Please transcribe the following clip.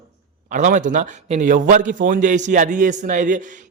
అర్థమవుతుందా? నేను ఎవ్వరికి ఫోన్ చేసి అది చేస్తున్నా ఇది.